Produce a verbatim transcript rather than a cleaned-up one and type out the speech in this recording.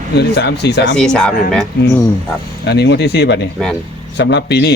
งวดที่สามสี่สาม สี่สามเห็นไหม อืม ครับ อันนี้งวดที่สี่บัดนี้ แมน สำหรับปีนี้